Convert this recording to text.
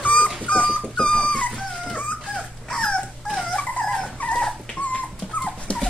(no speech)